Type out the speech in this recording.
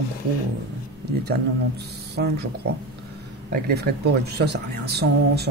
En gros, il était à 95, je crois. Avec les frais de port et tout ça, ça revient à 100,